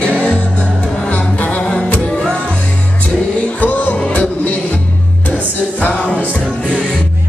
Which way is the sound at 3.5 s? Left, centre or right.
Left.